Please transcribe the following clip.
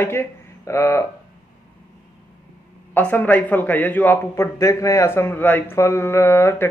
के असम राइफल का ये जो आप ऊपर देख रहे हैं असम राइफल।